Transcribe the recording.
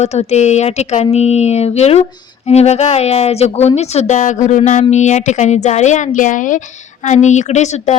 होते या ठिकाणी वेळू. आणि बघा, या जे गोणीत सुद्धा घरून आम्ही या ठिकाणी जाळी आणली आहे आणि इकडे सुद्धा.